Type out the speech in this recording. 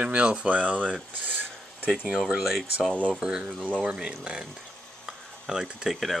Milfoil, it's taking over lakes all over the Lower Mainland. I like to take it out.